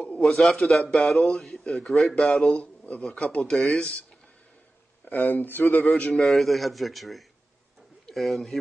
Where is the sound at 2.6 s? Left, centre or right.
Left.